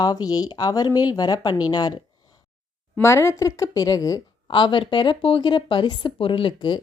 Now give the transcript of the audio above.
ஆவியை அவர் மேல் வர பண்ணினார். மரணத்திற்கு பிறகு அவர் பெறப்போகிற பரிசு பொருளுக்கு.